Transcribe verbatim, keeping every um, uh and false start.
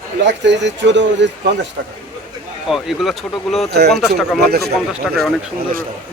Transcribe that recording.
লাগছে এই যে চোদ্দ পঞ্চাশ টাকা। ও, এগুলো ছোটগুলো হচ্ছে পঞ্চাশ টাকা, মাত্র পঞ্চাশ টাকায় অনেক সুন্দর।